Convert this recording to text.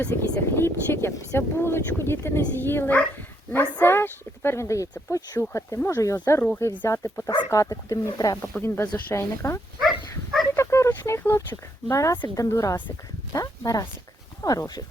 Ось якийсь хлібчик, якусь булочку діти не з'їли. Несеш, і тепер він дається почухати, можу його за роги взяти, потаскати, куди мені треба, бо він без ошейника. І такий ручний хлопчик. Барасик дандурасик. Так? Барасик. Хороший.